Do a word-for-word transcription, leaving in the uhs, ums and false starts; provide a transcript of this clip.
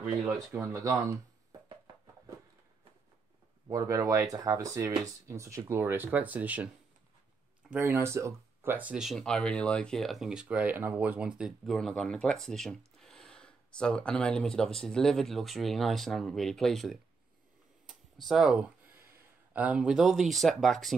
Really likes Gurren Lagann. What a better way to have a series in such a glorious collector's edition. Very nice little collector's edition. I really like it. I think it's great, and I've always wanted Gurren Lagann in the collector's edition. So Anime Limited obviously delivered. It looks really nice, and I'm really pleased with it. So, um, with all the setbacks